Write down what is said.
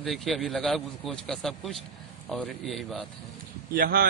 देखिए अभी लगा ग्लूकोज का सब कुछ और यही बात है। यहाँ।